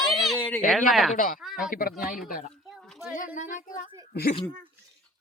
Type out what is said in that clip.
ഏഴെണ്ണായാ? നോക്കി പുറത്ത് ഞാൻ ഇതിലോട്ട് വരാം.